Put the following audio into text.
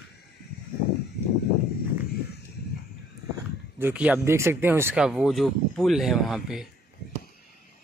जो कि आप देख सकते हैं उसका वो जो पुल है वहाँ पे।